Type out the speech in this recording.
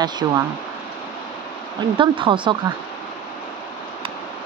Sio ang. Ekdom thosokha.